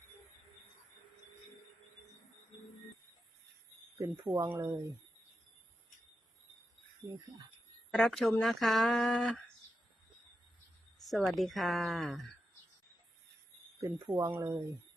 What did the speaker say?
เป็นพวงเลย นี่ค่ะ รับชมนะคะ สวัสดีค่ะ เป็นพวงเลย